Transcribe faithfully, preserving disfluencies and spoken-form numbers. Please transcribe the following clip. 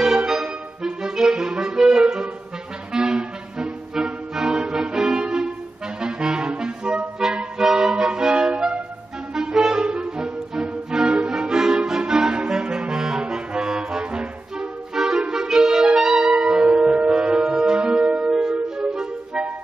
(no speech)